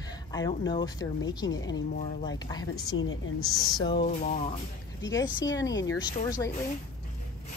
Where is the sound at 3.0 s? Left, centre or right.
Left.